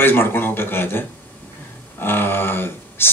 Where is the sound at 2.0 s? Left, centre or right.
Left.